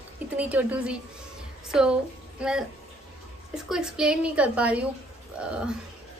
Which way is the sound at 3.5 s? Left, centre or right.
Centre.